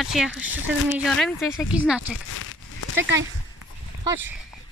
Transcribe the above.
Patrzcie, ja jeszcze tym jeziorem i to jest jakiś znaczek. Czekaj, chodź.